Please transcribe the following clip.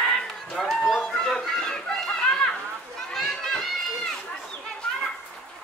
Last ball, pitcher.